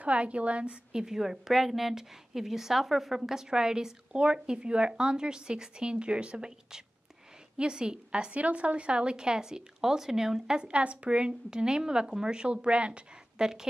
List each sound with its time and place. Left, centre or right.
0.0 s a woman's voice: right
0.9 s a woman's voice: centre
3.2 s speech: centre
10.7 s speech: right
13.4 s a woman's voice: centre